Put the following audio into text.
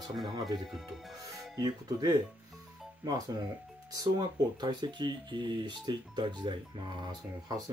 サメの歯が出てくるということで、まあその地層がこう堆積していった時代、まあその